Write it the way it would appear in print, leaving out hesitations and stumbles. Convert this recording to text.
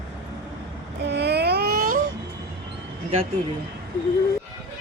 જતું રહ્યું.